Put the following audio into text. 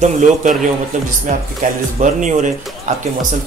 एकदम लो कर रहे हो, मतलब जिसमें आपके कैलोरीज बर्न नहीं हो रहे, आपके मसल।